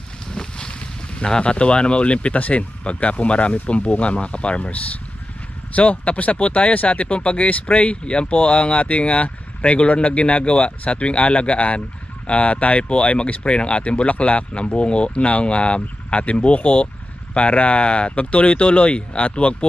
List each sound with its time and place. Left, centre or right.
0.3 s boat: centre
1.4 s speech: left